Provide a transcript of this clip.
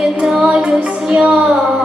Єднаюсь я.